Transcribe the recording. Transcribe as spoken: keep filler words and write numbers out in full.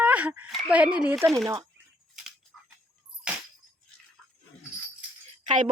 บ่เห็นอีหลีตัวนี้เนาะ ไข่